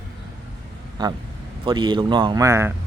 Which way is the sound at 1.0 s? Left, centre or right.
Centre.